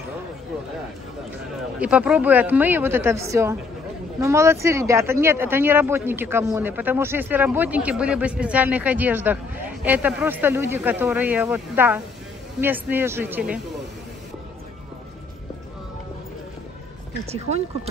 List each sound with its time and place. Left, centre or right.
1.8 s speech: centre